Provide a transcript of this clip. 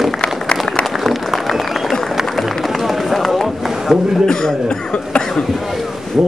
Dobrý deň prajem.